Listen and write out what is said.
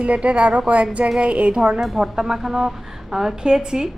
সিলেটের আরও কয়েক জায়গায় এই ধরনের ভর্তা মাখানো খেয়েছি।